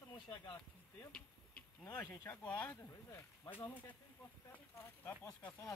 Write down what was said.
Não chegar aqui em tempo. Não, a gente aguarda. Pois é, mas nós não queremos que você encoste o pé no carro aqui. Tá, posso ficar só na